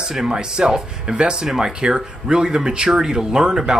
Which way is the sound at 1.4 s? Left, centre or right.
Centre.